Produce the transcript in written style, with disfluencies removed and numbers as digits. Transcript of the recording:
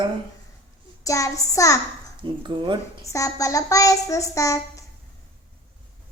चार, साप. गुड. सापाला पायच नसतात.